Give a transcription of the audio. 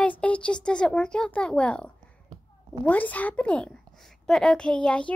It just doesn't work out that well. What is happening? But okay, yeah, here.